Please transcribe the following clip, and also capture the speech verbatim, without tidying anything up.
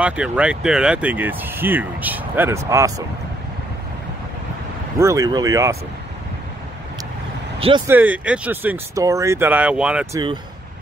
Rocket right there. That thing is huge. That is awesome. Really, really awesome. Just a interesting story that I wanted to